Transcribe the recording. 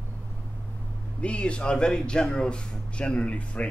These are very generally framed.